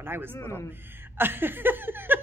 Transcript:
When I was little.